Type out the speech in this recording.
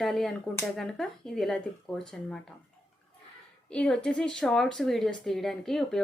అనుకుంటే కనుక ఇది ఇలా తిప్పుకోవచ్చు అనమాట. ఇది వచ్చేసి షార్ట్స్ వీడియోస్ తీయడానికి ఉపయోగ.